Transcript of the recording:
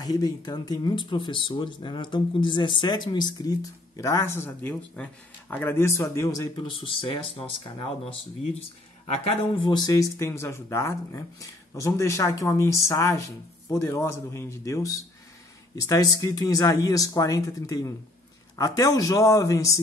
Arrebentando, tem muitos professores, né? Nós estamos com 17 mil inscritos, graças a Deus, né? Agradeço a Deus aí pelo sucesso do nosso canal, nossos vídeos, a cada um de vocês que tem nos ajudado, né? Nós vamos deixar aqui uma mensagem poderosa do Reino de Deus. Está escrito em Isaías 40, 31. Até os jovens se